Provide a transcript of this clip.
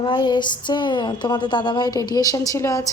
ভাই এসছে, তোমাদের দাদাভাই রেডিয়েশন ছিল আজ।